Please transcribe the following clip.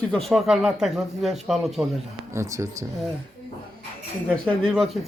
সরকার না থাকলে তো দেশ ভালো চলে না। আচ্ছা আচ্ছা। হ্যাঁ, দেশের নির্বাচিত।